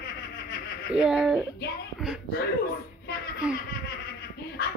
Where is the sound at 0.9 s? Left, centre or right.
Centre.